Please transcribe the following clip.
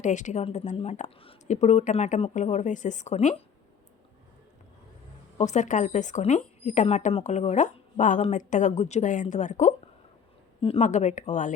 టేస్టీగా ఉంటుందన్నమాట. ఇప్పుడు టమాటా ముక్కలు కూడా వేసేసుకొని ఒకసారి కలిపేసుకొని ఈ టమాటా ముక్కలు కూడా బాగా మెత్తగా గుజ్జుగా అయ్యేంత వరకు మగ్గబెట్టుకోవాలి.